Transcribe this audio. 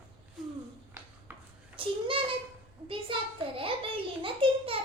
ಚಿನ್ನನ ಬಿಸಾಕ್ತಾರೆ, ಬೆಳ್ಳಿನ ತಿಂತಾರೆ.